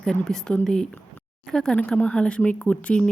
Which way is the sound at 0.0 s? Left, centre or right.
Centre.